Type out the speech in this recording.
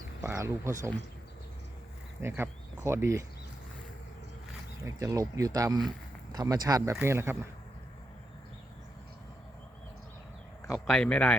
ป่าลูกผสม เนี่ยครับข้อดี จะหลบอยู่ตามธรรมชาติแบบนี้แหละครับ เข้าใกล้ไม่ได้